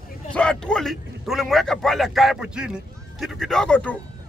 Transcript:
So Atwoli tulimweka pale akae hapo chini kitu kidogo tu.